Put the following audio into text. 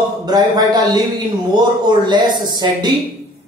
Bryophyta live in more or less shady.